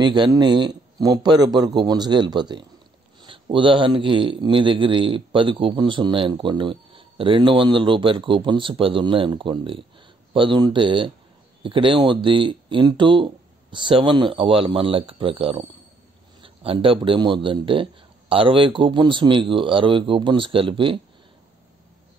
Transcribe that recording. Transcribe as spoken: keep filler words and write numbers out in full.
మీకు అన్నీ ముప్పై రూపాయల కూపన్స్గా వెళ్ళిపోతాయి. ఉదాహరణకి మీ దగ్గర పది కూపన్స్ ఉన్నాయనుకోండి, రెండు వందల రూపాయల కూపన్స్ పది ఉన్నాయనుకోండి. పది ఉంటే ఇక్కడేమవుద్ది, ఇంటూ సెవెన్ అవ్వాలి మన లెక్క ప్రకారం. అంటే అప్పుడు ఏమవుద్దంటే అరవై కూపన్స్ మీకు అరవై కూపన్స్ కలిపి.